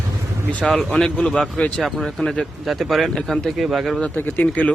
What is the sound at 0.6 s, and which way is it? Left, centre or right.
Speech, centre.